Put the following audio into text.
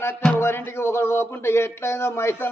ఒకరింటికి ఒకరు పోకుంటే ఎట్లయిందో మైస.